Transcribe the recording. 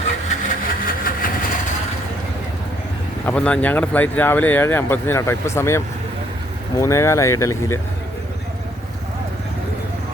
അപ്പം ഞങ്ങളുടെ ഫ്ലൈറ്റ് രാവിലെ 7:55-നാട്ടോ. ഇപ്പോൾ സമയം 3:15 ഡൽഹിയിൽ.